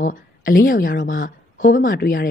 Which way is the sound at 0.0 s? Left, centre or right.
Left.